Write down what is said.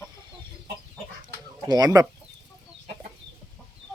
หงอนแบบ